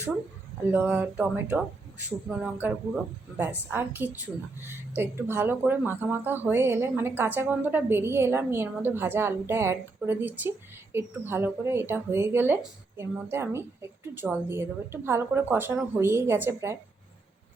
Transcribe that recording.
Tomato, শুকনো লঙ্কার গুঁড়ো, ব্যাস, আর কিচ্ছু না। তো একটু ভালো করে মাখা মাখা হয়ে এলে, মানে কাঁচা গন্ধটা বেরিয়ে এলে আমি এর মধ্যে ভাজা আলুটা অ্যাড করে দিচ্ছি। একটু ভালো করে এটা হয়ে গেলে এর মধ্যে আমি একটু জল দিয়ে দেবো। একটু ভালো করে কষানো হয়েই গেছে প্রায়।